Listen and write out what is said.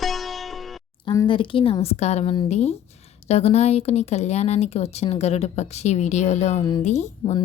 అందరికీ నమస్కారం అండి. రఘునాయకుని కళ్యాణానికి వచ్చిన గరుడ పక్షి వీడియోలో ఉంది. ముందు.